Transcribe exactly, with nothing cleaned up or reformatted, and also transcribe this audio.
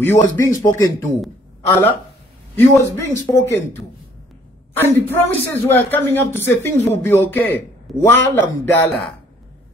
He was being spoken to. Allah, he was being spoken to. And the promises were coming up to say things will be okay. Wala mdala.